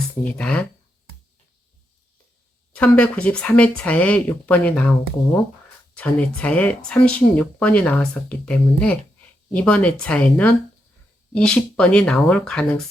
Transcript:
습니다. 1193회차에 6번이 나오고 전회차에 36번이 나왔었기 때문에 이번 회차에는 20번이 나올 가능성이.